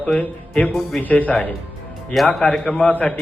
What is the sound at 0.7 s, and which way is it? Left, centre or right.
Speech, centre.